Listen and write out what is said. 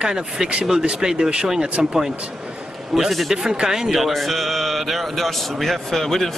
Kind of flexible display they were showing at some point. Was it a different kind? Yeah, or? We have within